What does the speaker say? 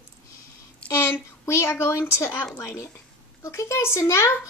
And we are going to outline it. Okay guys, so now